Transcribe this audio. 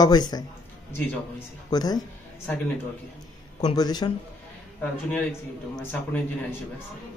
Job হয়েছে? জি, job হয়েছে। কোথায়? সাইকেল নেটওয়ার্কে। কোন position? Junior executive, মানে সাপোর্ট ইঞ্জিনিয়ার হিসেবে আছে।